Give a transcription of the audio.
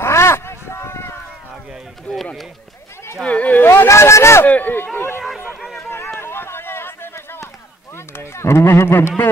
आ गया एक रह गए, 4, 3 रह गए। और वहां पर।